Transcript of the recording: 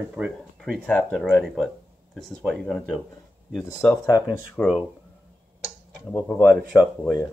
Pre-tapped it already, but this is what you're going to do. Use the self-tapping screw, and we'll provide a chuck for you.